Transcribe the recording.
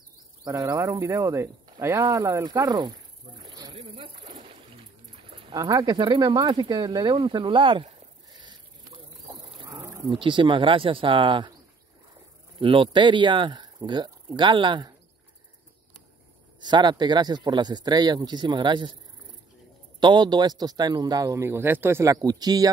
Para grabar un video de allá, la del carro. Ajá, que se arrime más y que le dé un celular. Muchísimas gracias a Loteria Gala Zárate, gracias por las estrellas, muchísimas gracias. Todo esto está inundado, amigos. Esto es la cuchilla.